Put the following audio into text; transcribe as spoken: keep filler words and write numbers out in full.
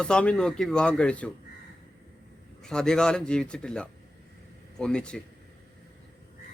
സ്വാമി നോക്കി വിവാഹം കഴിച്ചു. പക്ഷെ അധികകാലം ജീവിച്ചിട്ടില്ല ഒന്നിച്ച്.